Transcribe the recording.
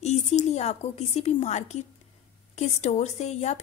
Easily आपको किसी भी मार्केट के स्टोर से या।